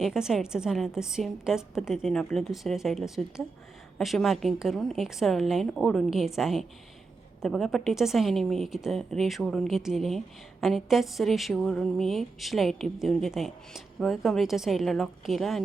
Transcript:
एका साईडचं झाल्यानंतर सेम त्याच पद्धतीने आपल्या दुसऱ्या साईडलासुद्धा अशी मार्किंग करून एक सरळ लाईन ओढून घ्यायचं आहे. तर बघा, पट्टीच्या सहाय्याने मी एक इथं रेष ओढून घेतलेली आहे आणि त्याच रेषेवरून मी एक शिलाई टीप देऊन घेत आहे. बघा, कमरेच्या साईडला लॉक केला आणि.